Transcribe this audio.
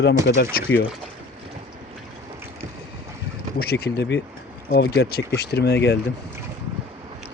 Grama kadar çıkıyor. Bu şekilde bir av gerçekleştirmeye geldim.